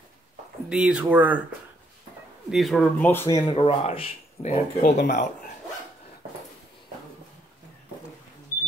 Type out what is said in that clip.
These were mostly in the garage. They had pulled them out.